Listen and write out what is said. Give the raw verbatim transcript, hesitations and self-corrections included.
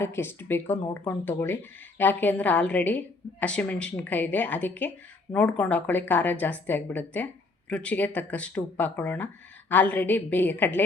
ಎಷ್ಟು ಬೇಕೋ ನೋಡ್ಕೊಂಡು ತೊಗೊಳ್ಳಿ. ಯಾಕೆ ಅಂದರೆ ಆಲ್ರೆಡಿ ಹಸಿಮೆಣ್ಸಿನ್ಕಾಯಿ ಇದೆ, ಅದಕ್ಕೆ ನೋಡ್ಕೊಂಡು ಹಾಕ್ಕೊಳ್ಳಿ, ಖಾರ ಜಾಸ್ತಿ ಆಗಿಬಿಡುತ್ತೆ. ರುಚಿಗೆ ತಕ್ಕಷ್ಟು ಉಪ್ಪು ಹಾಕ್ಕೊಳ್ಳೋಣ. ಆಲ್ರೆಡಿ ಬೇ ಕಡಲೆ.